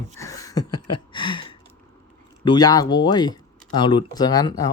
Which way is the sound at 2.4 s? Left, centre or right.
Centre.